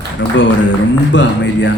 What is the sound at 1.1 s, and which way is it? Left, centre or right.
Speech, left.